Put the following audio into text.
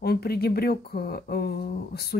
Он пренебрег